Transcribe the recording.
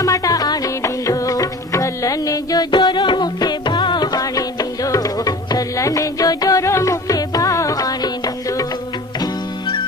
ٽماٽا آڻي ڏيندو، ڇلن جو جورو مون کي ڀاءُ آڻي ڏيندو، ڇلن جو جورو مون کي ڀاءُ آڻي ڏيندو.